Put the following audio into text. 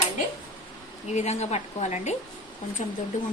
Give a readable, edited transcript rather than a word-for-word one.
అండి. ఈ విధంగా పట్టుకోవాలండి. కొంచెం దొడ్డు.